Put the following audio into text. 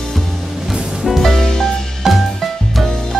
(no speech)